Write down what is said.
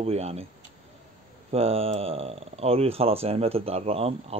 يعني. فقالوا لي خلاص يعني ما ترد على الرقم.